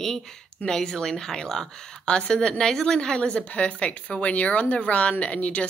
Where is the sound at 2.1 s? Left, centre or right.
Left.